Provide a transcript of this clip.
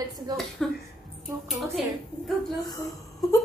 Let's go. Go closer. Okay, go closer.